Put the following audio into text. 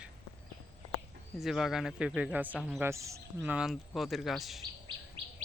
এই যে বাগানে পেঁপে গাছ, আম গাছ, নানান পদের গাছ।